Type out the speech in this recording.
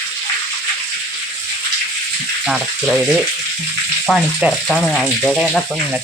അടുക്കളയിൽ പണിത്തിരക്കാണ്. അതിന്റെ ഇടയിലാണ് അപ്പം ഇങ്ങോട്ട്.